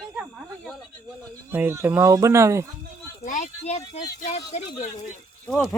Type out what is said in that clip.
મયુરભાઈ માવો બનાવે. Like, share, subscribe કરી દેજો. તો.